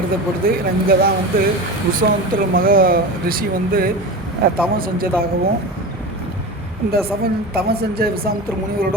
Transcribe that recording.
கருதப்படுது. இங்கே தான் வந்து விஸ்வாமித்திர மக ரிஷி வந்து தவம் செஞ்சதாகவும், இந்த தவம் செஞ்ச விஸ்வாமித்திர முனிவரோட.